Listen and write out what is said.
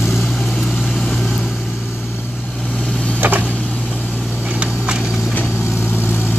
(no speech)